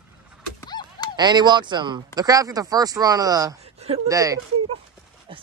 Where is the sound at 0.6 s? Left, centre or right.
Centre.